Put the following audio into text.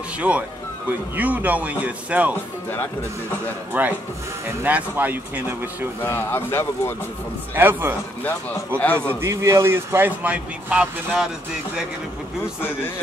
Short, but you know in yourself that I could have did better. Right. And that's why you can't ever shortchange. Nah, I'm never going to from ever. Never. Because the DV Elias Christ might be popping out as the executive producer of the